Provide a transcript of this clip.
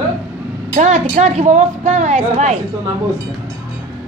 Cante, cante, que vovô canta essa, vai. Canta na música.